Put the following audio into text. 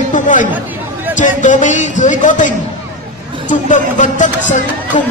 Tung hoành, trên có Mỹ, dưới có tình, trung tâm vật chất sống cùng.